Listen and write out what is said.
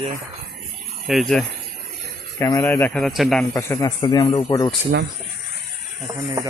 এই যে ক্যামেরায় দেখা যাচ্ছে ডান পাশের রাস্তা দিয়ে আমরা উপরে উঠছিলাম, এখন এই।